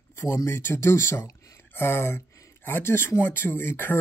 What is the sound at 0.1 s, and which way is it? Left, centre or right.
Speech, left.